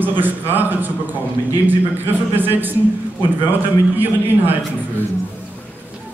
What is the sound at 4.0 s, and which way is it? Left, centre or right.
Speech, right.